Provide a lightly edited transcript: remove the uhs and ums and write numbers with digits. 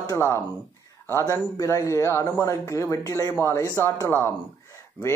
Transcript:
அதன் பிறகு அனுமனுக்கு வெற்றிலை மாலை சாற்றலாம்.